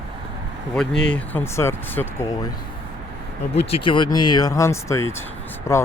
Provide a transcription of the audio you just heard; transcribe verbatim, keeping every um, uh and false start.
В одній концерт святковий. Мабуть, тільки в одній орган стоїть. Справжній.